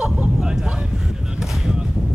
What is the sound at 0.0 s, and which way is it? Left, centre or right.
Vehicle, centre.